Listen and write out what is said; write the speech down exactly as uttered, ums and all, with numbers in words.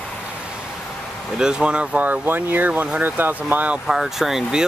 It is one of our one-year, one hundred thousand mile powertrain vehicles.